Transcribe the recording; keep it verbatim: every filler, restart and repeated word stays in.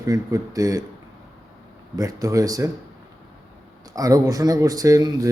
করতে ব্যর্থ হয়েছেন। আরও ঘোষণা করছেন যে।